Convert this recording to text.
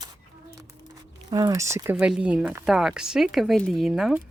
А, Шик Евеліна. Так, Шик Евеліна.